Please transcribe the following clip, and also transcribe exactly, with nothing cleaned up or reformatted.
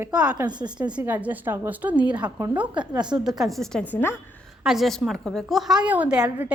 ಆ ಕನ್ಸಿಸ್ಟೆನ್ಸಿಗೆ ಅಡ್ಜಸ್ಟ್ ಆಗುವಷ್ಟು ನೀರು ಹಾಕ್ಕೊಂಡು ಕ ರಸದ ಕನ್ಸಿಸ್ಟೆನ್ಸಿನ ಅಡ್ಜಸ್ಟ್ ಮಾಡ್ಕೋಬೇಕು. ಹಾಗೆ ಒಂದು ಎರಡು.